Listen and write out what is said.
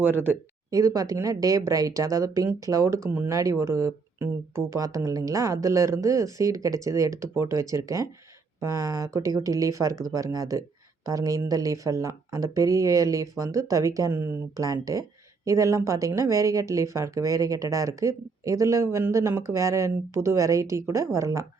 வருது. இது பார்த்திங்கன்னா டே பிரைட், அதாவது பிங்க் க்ளவுடுக்கு முன்னாடி ஒரு பூ பார்த்தோங்க இல்லைங்களா, அதிலிருந்து சீடு கிடச்சது எடுத்து போட்டு வச்சுருக்கேன். குட்டி குட்டி லீஃபாக இருக்குது பாருங்கள். அது பாருங்கள் இந்த லீஃப் எல்லாம், அந்த பெரிய லீஃப் வந்து தவிக்கான் பிளான்ட்டு. இதெல்லாம் பார்த்திங்கன்னா வேரிகேட் லீஃபாக இருக்குது, வேரிகேட்டடாக இருக்குது. இதில் வந்து நமக்கு வேறு புது வெரைட்டி கூட வரலாம்.